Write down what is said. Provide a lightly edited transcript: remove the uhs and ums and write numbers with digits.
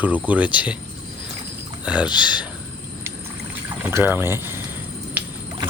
শুরু করেছে। আর গ্রামে।